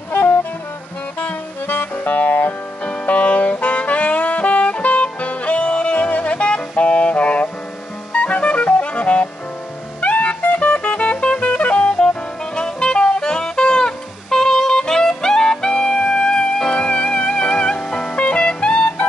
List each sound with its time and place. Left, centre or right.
0.1 s music: left
2.8 s saxophone: left
8.1 s music: left
18.1 s music: left